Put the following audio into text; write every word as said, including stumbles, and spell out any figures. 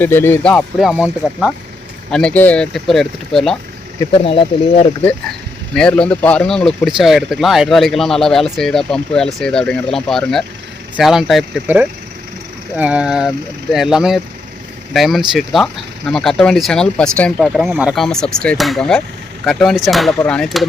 Delivery தான். அப்படியே amount கட்டினா அன்றைக்கே டிப்பர் எடுத்துகிட்டு போயிடலாம். டிப்பர் நல்லா தெளிவாக இருக்குது. நேரில் வந்து பாருங்கள், உங்களுக்கு பிடிச்சா எடுத்துக்கலாம். ஹைட்ராலிக்கெல்லாம் நல்லா வேலை செய்யுதா, பம்பு வேலை செய்யுதா அப்படிங்கிறதெல்லாம் பாருங்கள். சேலம் டைப் டிப்பரு, எல்லாமே டைமண்ட் ஷீட் தான். நம்ம கட்டவண்டி channel first time பார்க்குறவங்க மறக்காமல் சப்ஸ்கிரைப் பண்ணிக்கோங்க. கட்டவண்டி சேனலில் போடுற அனைத்து.